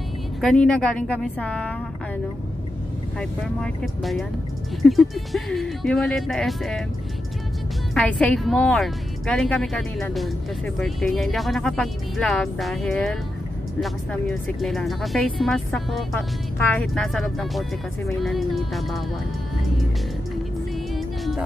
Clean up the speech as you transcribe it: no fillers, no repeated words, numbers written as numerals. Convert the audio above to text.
Kanina galing kami sa ano, hypermarket ba yan? Yung maliit na SM. I Save More. Galing kami kanina doon kasi birthday niya. Hindi ako nakapag-vlog dahil lakas ng music nila. Naka-face mask ako kahit nasa loob ng kotse kasi may naninita, bawal. Ayan.